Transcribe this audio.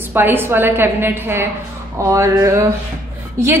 Spice वाला cabinet है। और ये।